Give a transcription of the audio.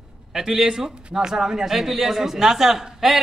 এই তুই লিয়ে এসু। না স্যার, আমি নিয়ে এই তুই লিয়ে এসু। না স্যার। এই।